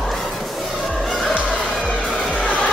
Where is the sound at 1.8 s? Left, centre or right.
Centre.